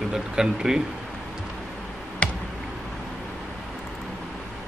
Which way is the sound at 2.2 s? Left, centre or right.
Left.